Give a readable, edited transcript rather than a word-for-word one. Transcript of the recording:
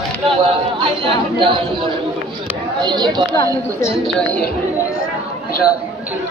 वा दाईहरू, मैले बनाएको चित्र हेर्नुहोस् र।